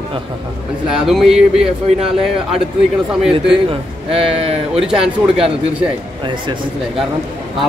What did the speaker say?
മനസ്സിലായി? അതും ഈ ഫിനാലെ അടുത്ത് നിൽക്കുന്ന സമയത്ത് ഒരു ചാൻസ് കൊടുക്കായിരുന്നു തീർച്ചയായും. മനസ്സിലായി? കാരണം ആ